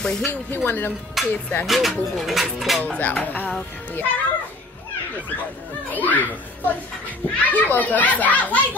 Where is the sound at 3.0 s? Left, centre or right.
Left.